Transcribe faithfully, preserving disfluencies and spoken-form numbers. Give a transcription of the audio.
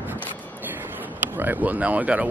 Right, well now I gotta